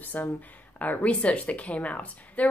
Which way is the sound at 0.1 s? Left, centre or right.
Left.